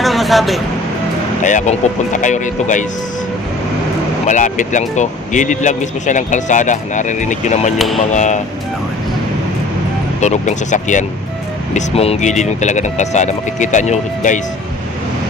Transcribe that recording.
Ano masabi? Kaya kung pupunta kayo rito guys, malapit lang to. Gilid lang mismo siya ng kalsada. Naririnig nyo naman yung mga tunog ng sasakyan. Mismong gilid lang talaga ng kalsada. Makikita nyo guys.